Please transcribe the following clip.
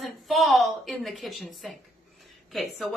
fall in the kitchen sink. Okay, so